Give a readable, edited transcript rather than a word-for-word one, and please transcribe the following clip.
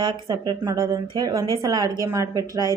ಯಾಕೆ ಸಪ್ರೇಟ್ ಮಾಡೋದು ಅಂಥೇಳಿ ಒಂದೇ ಸಲ ಅಡುಗೆ ಮಾಡಿಬಿಟ್ರೆ.